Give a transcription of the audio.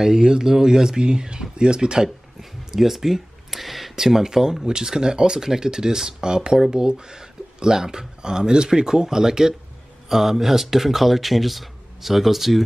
I use little USB type USB to my phone, which is also connected to this portable lamp. It is pretty cool. I like it. It has different color changes, so it goes to